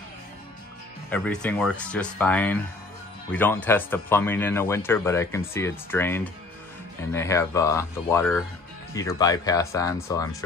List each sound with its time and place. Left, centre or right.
1.1 s speech: centre